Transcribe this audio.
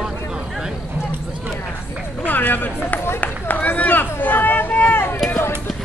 Come on, Evan. Come on, four.